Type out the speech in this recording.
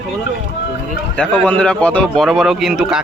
দেখো বন্ধুরা কত বড় বড় কিন্তু।